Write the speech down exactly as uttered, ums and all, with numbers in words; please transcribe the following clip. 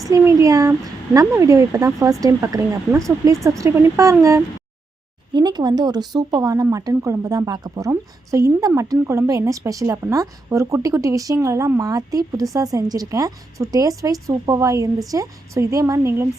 Media. நம்ம video இப்போ தான் ஃபர்ஸ்ட் டைம் பார்க்குறீங்க அப்படின்னா, so please subscribe பண்ணி பாருங்கள். இன்றைக்கி வந்து ஒரு சூப்பரான மட்டன் குழம்பு தான் பார்க்க போகிறோம். ஸோ இந்த மட்டன் குழம்பு என்ன ஸ்பெஷல் அப்படின்னா, ஒரு குட்டி குட்டி விஷயங்களெல்லாம் மாற்றி புதுசாக செஞ்சுருக்கேன். So taste wise சூப்பராக இருந்துச்சு. ஸோ இதே மாதிரி நீங்களும்.